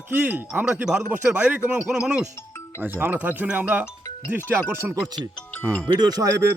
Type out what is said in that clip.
কি আমরা কি ভারতবর্ষের বাইরে কোনো মানুষ? আচ্ছা। আমরা তার জন্য আমরা দৃষ্টি আকর্ষণ করছি বিডিও সাহেবের।